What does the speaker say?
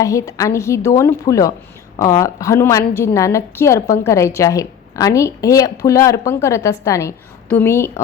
आहेत आणि ही दोन फुलं हनुमानजींना नक्की अर्पण करायची आहे. आणि हे फुलं अर्पण करत असताना तुम्ही